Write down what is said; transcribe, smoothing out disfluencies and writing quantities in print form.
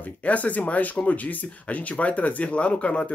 Essas imagens, como eu disse, a gente vai trazer lá no canal.